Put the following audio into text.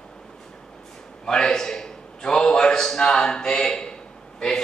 મળે છે. જો વર્ષના અંતે પેઢી